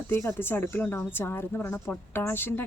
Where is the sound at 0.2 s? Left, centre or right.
Left.